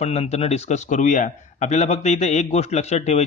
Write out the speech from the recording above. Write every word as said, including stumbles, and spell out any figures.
आपण नंतर डिस्कस करूया. आपल्याला फक्त इथे एक गोष्ट लक्षात ठेवायची.